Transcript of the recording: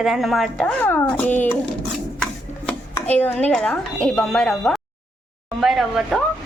అదన్నమాట. ఇది ఉంది కదా ఈ బొంబాయి రవ్వ, బొంబాయి రవ్వతో.